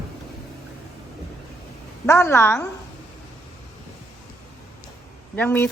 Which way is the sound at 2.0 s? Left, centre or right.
Centre.